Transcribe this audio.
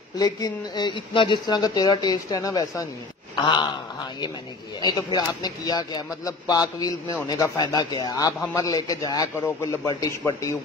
लेकिन इतना जिस तरह का तेरा टेस्ट है ना वैसा नहीं है। हाँ, ये मैंने किया। नहीं तो फिर आपने किया क्या? मतलब पाक व्हील में होने का फायदा क्या है? आप हमर लेके जाया करो कोई लिबर्टी शबर्टी।